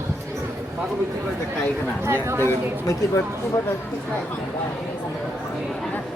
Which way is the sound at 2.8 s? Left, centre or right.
Left.